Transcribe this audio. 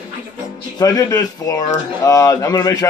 So I did this floor. I'm going to make sure.